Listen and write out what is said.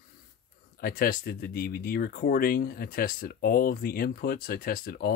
I tested the DVD recording. I tested all of the inputs. I tested all